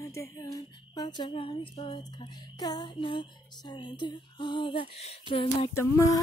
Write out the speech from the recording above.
Down, Maserati sports car, got no time to do all that. Then like the.